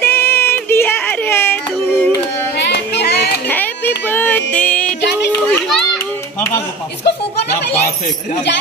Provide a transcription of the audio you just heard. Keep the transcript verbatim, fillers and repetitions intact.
Dear Haidu, happy birthday to you. पापा को पापा। इसको फूको ना पहले।